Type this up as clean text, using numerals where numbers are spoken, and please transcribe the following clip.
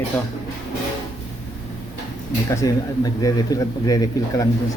Ito. Eh, kasi magre-refill ka lang dun.